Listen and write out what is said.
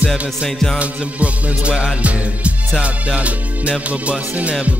7 St. John's in Brooklyn's where I live. Top dollar, never bustin', never.